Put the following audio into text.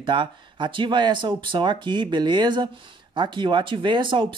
Tá? Ativa essa opção aqui, beleza? Aqui eu ativei essa opção.